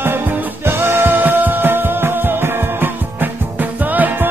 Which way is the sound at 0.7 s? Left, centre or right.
Right.